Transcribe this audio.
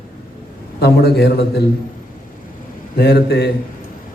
നമ്മുടെ കേരളത്തിൽ നേരത്തെ.